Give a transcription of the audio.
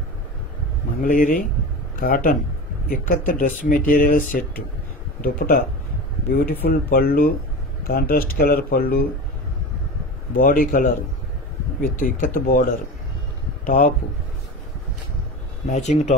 Mangalagiri cotton ikat dress material set. Dupatta beautiful pallu, contrast colour pallu, body colour with ikat border, top matching top.